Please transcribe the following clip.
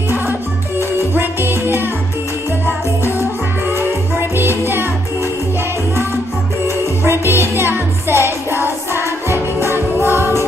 Bring me down, but I'm still high. Bring me down, can't bring me down. Say, 'cause I'm happy, clap along.